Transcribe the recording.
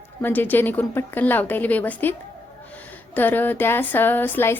म्हणजे जेणेकरून पटकन लावता येईल व्यवस्थित. तर त्या स्लाइस.